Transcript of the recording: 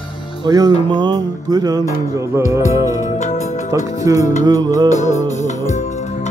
Ayağıma prangalar taktılar.